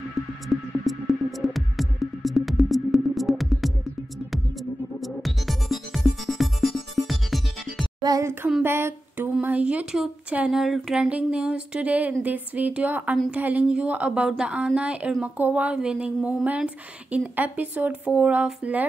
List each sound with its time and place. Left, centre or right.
0.5 s music: centre
5.0 s music: centre
8.2 s a sound: right
8.6 s speech: right
9.6 s a woman's voice: centre
10.5 s speech: centre
11.1 s a woman's voice: centre